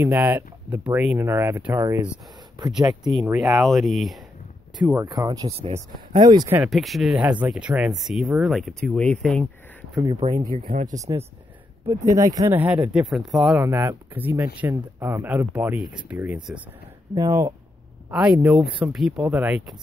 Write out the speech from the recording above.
That the brain in our avatar is projecting reality to our consciousness. I always kind of pictured it as like a transceiver, like a two-way thing from your brain to your consciousness. But then I kind of had a different thought on that because he mentioned out-of-body experiences. Now, I know some people that I can